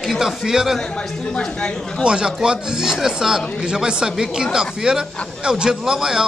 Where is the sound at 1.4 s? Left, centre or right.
Centre.